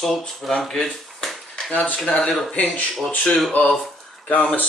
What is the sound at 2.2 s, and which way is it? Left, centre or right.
Speech, centre.